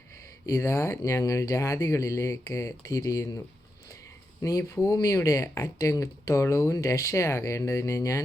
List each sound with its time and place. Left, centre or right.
0.4 s speech: left
4.7 s speech: left